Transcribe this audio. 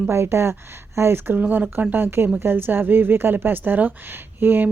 బయట ఐస్ క్రీమ్లు కొనుక్కుంటాం, కెమికల్స్ అవి ఇవి కలిపేస్తారు. ఏం.